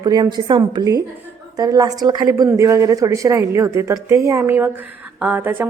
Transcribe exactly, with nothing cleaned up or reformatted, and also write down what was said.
पुरी आमची संपली, तर लास्टला खाली बुंदी वगैरे थोडीशी राहिली होती, तर तेही आम्ही मग त्याच्या.